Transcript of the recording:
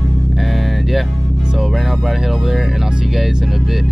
And yeah, so right now I'm about to head over there, and I'll see you guys in a bit.